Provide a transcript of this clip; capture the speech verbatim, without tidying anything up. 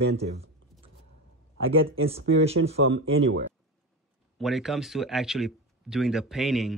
Inventive. I get inspiration from anywhere. When it comes to actually doing the painting,